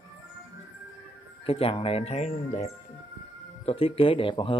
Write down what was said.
Cái chằn này em thấy đẹp, có thiết kế đẹp còn hơn.